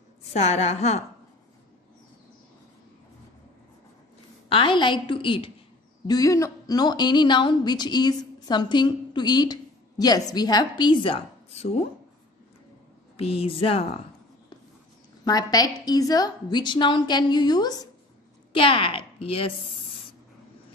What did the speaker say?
Saraha. I like to eat. Do you know any noun which is something to eat? Yes, we have pizza. So, pizza. My pet is a, which noun can you use? Cat. Yes.